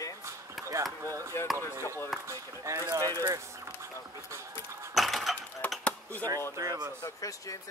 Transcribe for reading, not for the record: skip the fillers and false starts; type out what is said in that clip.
James? Yeah. Well, yeah, there's a couple others making it. And Chris made it. Chris. Chris made it too. And Who's up? Three of us. So Chris, James,